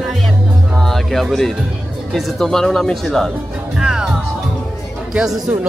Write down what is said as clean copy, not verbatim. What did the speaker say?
Abierto. Ah, qué aburrido. ¿Quieres tomar una michelada? Ah. ¿Qué haces tú?